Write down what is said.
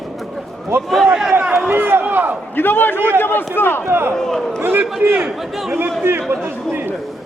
Вот так, колено! Не давай, чтобы он тебя бросал! Не лети! Не лети, подожди!